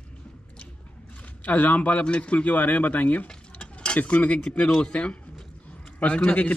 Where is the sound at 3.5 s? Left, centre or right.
Left.